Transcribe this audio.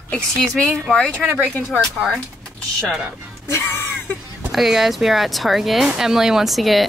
Excuse me, why are you trying to break into our car? Shut up. Okay guys, we are at Target. Emily wants to get